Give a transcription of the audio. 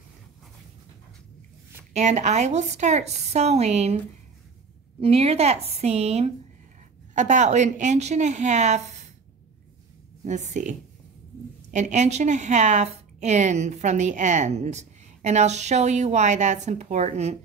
And I will start sewing near that seam about an inch and a half, let's see, an inch and a half in from the end. And I'll show you why that's important.